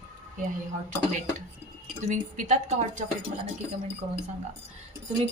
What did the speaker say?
हे आहे hot chocolate. तुम्ही पितात का हॉट चॉकलेट? मला नक्की कमेंट करून सांगा तुम्ही.